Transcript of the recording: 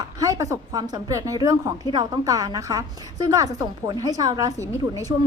ให้ประสบความสำเร็จในเรื่องของที่เราต้องการนะคะ ซึ่งก็อาจจะส่งผลให้ชาวราศีมิถุนในช่วง